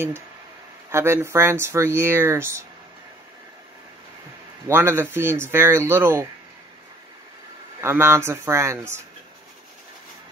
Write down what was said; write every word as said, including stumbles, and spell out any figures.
Have been friends for years. One of the Fiend's very little amounts of friends.